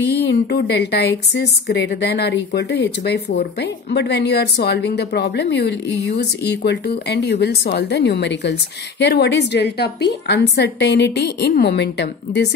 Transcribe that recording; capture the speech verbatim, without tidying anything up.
P into delta x is greater than or equal to h by four pi. But when you are solving the problem, you will use equal to and you will solve the numericals. Here what is delta P? Uncertainty in momentum. This